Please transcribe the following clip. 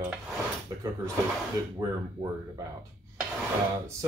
the cookers that we're worried about.